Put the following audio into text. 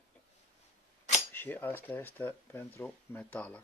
Și asta este pentru metal.